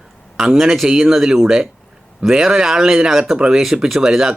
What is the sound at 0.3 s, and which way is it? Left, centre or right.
Speech, centre.